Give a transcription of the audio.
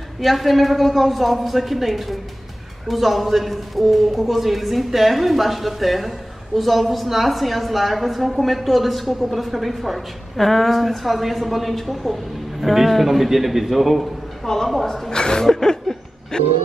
E a fêmea vai colocar os ovos aqui dentro. Os ovos, o cocôzinho, eles enterram embaixo da terra. Os ovos nascem, as larvas vão comer todo esse cocô pra ficar bem forte. Por isso que eles fazem essa bolinha de cocô. Por isso que o nome dele é Besouro. Fala bosta.